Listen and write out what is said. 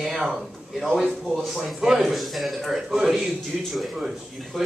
Down. It always points down towards the center of the earth. But what do you do to it? Push. You push.